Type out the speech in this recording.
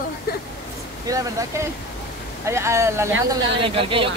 Y la verdad que a la Alejandra le encargué yo.